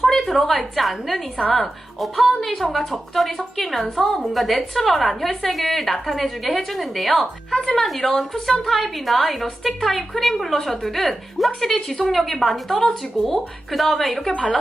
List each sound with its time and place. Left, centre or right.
0.0 s a woman's voice: centre
4.2 s a woman's voice: centre
7.5 s a woman's voice: centre